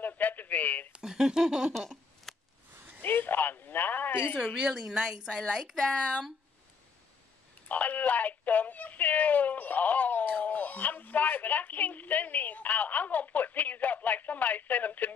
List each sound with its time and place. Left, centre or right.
0.0 s radio: left
1.0 s speech: centre
1.7 s a sound: centre
3.0 s a sound: left
4.6 s a woman's voice: centre
7.6 s speech: left